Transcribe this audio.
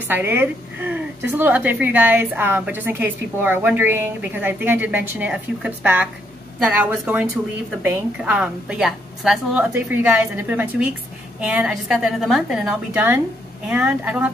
Excited. Just a little update for you guys, but just in case people are wondering, because I think I did mention it a few clips back that I was going to leave the bank. But yeah, so that's a little update for you guys. I did put in my 2 weeks, and I just got the end of the month, and then I'll be done, and I don't have